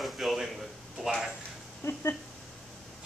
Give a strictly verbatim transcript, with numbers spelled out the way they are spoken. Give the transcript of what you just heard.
A building with black.